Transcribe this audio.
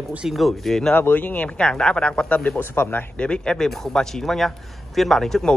Cũng xin gửi đến với những em khách hàng đã và đang quan tâm đến bộ sản phẩm này, DBX SV1039 các bác nhá. Phiên bản hình thức màu.